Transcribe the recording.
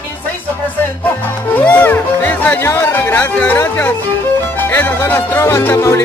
Se hizo presente. Sí, señor, gracias, gracias. Esas son las trovas tamaulipas.